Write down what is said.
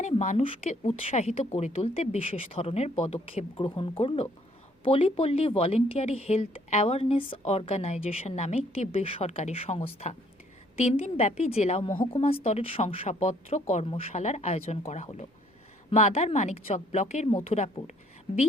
মানুষকে উৎসাহিত করে তুলতে বিশেষ ধরনের পদক্ষেপ গ্রহণ করল পলিপল্লী voluntary health awareness organisation নামে একটি বেসরকারি সংস্থা। 3 দিন ব্যাপী জেলা ও মহকুমা স্তরের শংসাপত্র কর্মশালার আয়োজন করা হলো। মাদার মানিকচক ব্লকের মথুরাপুর বি।